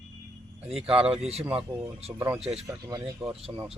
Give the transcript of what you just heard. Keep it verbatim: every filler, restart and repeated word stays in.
అది కాలువ తీసి మాకు శుభ్రం చేసి పెట్టమని కోరుతున్నాం సార్.